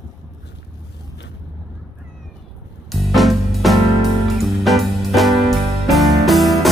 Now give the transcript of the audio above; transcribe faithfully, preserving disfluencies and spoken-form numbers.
(no speech)